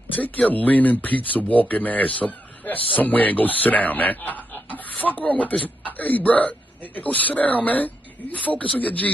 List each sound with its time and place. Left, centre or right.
0.2 s speech: left